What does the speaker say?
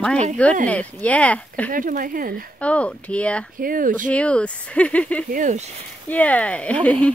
My goodness, yeah. Compared to my hand. Oh dear. Huge. Huge. Huge. Yeah.